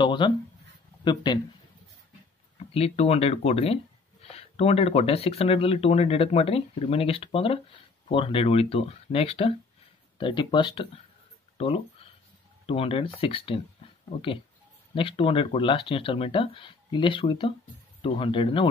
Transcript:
1015. ಇಲ್ಲಿ 200 ಕೊಡ್ರಿ. 200 ಕೊಟ್ಟೆ, 600ದಲ್ಲಿ 200 ಡಿಡಕ್ಟ್ ಮಾಡಿರಿ. ರಿಮೈನಿಂಗ್ ಎಷ್ಟಪ್ಪ ಅಂದ್ರೆ 400 ಉಳಿತು. Next 31st 12 216. Okay, next 200 ಕೊಡಿ, ಲಾಸ್ಟ್ ಇನ್ಸ್ಟಾಲ್ಮೆಂಟ. ಇಲ್ಲಿ ಎಷ್ಟು ಉಳಿತು? 200ನ.